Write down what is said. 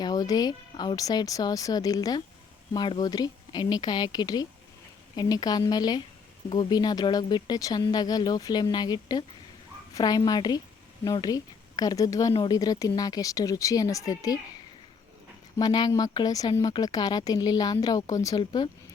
ಯಾವುದೇ outside sauce ಅದಿಲ್ದ ಮಾಡ್ಬೋದು ರೀ. ಎಣ್ಣೆ ಕಾಯಕ್ಕಿಡ್ರಿ. ಎಣ್ಣೆ ಕಾದ್ಮೇಲೆ ಗೋಬಿನ ಅದ್ರೊಳಗೆ ಬಿಟ್ಟು ಚಂದಾಗ ಲೋ ಫ್ಲೇಮ್ನಾಗಿಟ್ಟು ಫ್ರೈ ಮಾಡಿರಿ. ನೋಡಿರಿ, ಕರ್ದದ್ವ ನೋಡಿದ್ರೆ ತಿನ್ನಾಕ ಎಷ್ಟು ರುಚಿ ಅನಿಸ್ತೈತಿ. ಮನ್ಯಾಗ ಮಕ್ಳು, ಸಣ್ಣ ಮಕ್ಳು ಖಾರ ತಿನ್ನಲಿಲ್ಲ ಅಂದ್ರೆ ಅವಕ್ಕೊಂದು ಸ್ವಲ್ಪ.